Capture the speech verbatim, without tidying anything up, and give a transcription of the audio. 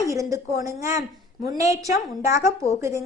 இருந்துக்கோணுங்க. முன்னேற்றம் உண்டாக போகுதுங்க.